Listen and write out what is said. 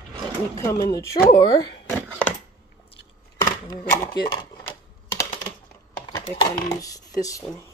Let me come in the drawer and we're gonna get, I think I'll use this one.